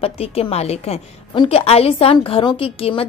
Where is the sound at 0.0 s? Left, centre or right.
Left.